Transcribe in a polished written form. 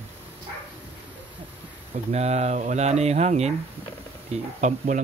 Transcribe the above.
Pag na wala na yung hangin, i-pump mo lang.